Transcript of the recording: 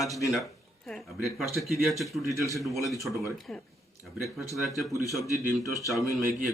Lunch, dinner. হ্যাঁ। ব্রেকফাস্টে কী দিয়ে হচ্ছে একটু ডিটেলস একটু বলে দিই ছোটো করে। হ্যাঁ। ব্রেকফাস্টে থাকছে পুরি সবজি, ডিম টোস্ট, চাউমিন, ম্যাগি।